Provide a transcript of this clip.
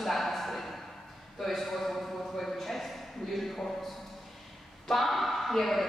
Сюда, на скрыто. То есть вот в эту часть, ближе к корпусу. Пам, левая.